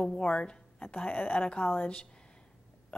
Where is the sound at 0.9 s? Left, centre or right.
Left.